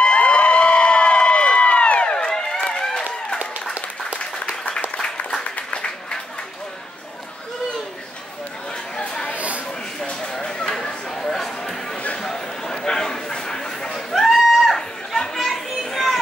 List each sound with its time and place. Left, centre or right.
0.0 s crowd: left
4.2 s applause: left
8.9 s chatter: centre
9.3 s a sound: right
10.2 s a sound: centre
14.8 s chatter: centre
15.7 s children playing: centre